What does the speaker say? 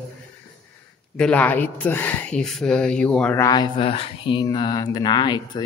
the light if you arrive in the night.